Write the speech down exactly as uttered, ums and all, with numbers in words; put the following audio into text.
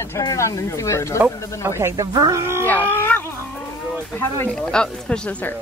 Turn it on and see what. Oh, okay. The yeah. How do I? Oh, let's push this.